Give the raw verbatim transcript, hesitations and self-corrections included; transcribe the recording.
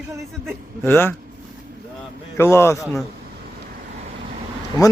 Їхали сюди. Да? Класно.